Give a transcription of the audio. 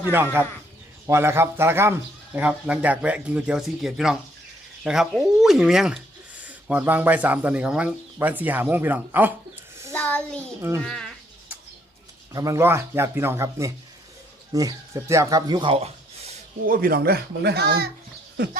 พี่น้องครับพอแล้วครับสารคามนะครับ หลังจากแวะกินก๋วยเตี๋ยวสีเกียรติพี่น้อง นะครับโอ้ยหิวยังหอดบางบ่าย 3ตอนนี้กำลังบ่าย 4 5 โมงพี่น้องเอา รอหลีกมา กำลังรอญาติพี่น้องครับนี่ นี่เสียบๆครับหิวเขาวโอ้ยพี่น้องเด้อมึงเด้อเอา ต